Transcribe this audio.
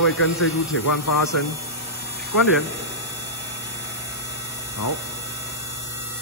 会跟这组铁罐发生关联。好。